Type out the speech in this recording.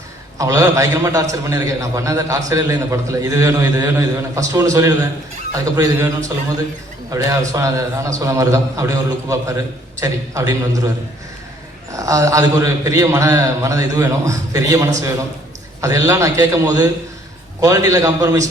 அவ்வளோதான் பயங்கரமாக டார்ச்சர் பண்ணியிருக்கேன். நான் பண்ணாத டார்ச்சரே இல்லை இந்த படத்தில். இது வேணும், இது வேணும், இது வேணும். ஃபஸ்ட்டு ஒன்று சொல்லிடுவேன், அதுக்கப்புறம் இது வேணும்னு சொல்லும்போது அப்படியே அவர் சொன்ன, நானும் சொன்ன மாதிரி தான் அப்படியே ஒரு லுக்கு பார்ப்பார், சரி அப்படின்னு வந்துடுவார். அதுக்கு ஒரு பெரிய மன இது வேணும், பெரிய மனசு வேணும். அதெல்லாம் நான் கேட்கும் போது குவாலிட்டியில் காம்ப்ரமைஸ்.